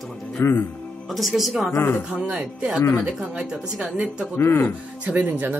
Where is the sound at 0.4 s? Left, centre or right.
Left.